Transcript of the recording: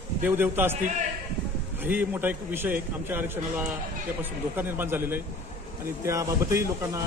देवदेवता असतील, हाही मोठा एक विषय आहे. आमच्या आरक्षणाला त्यापासून धोका निर्माण झालेला आहे आणि त्याबाबतही लोकांना.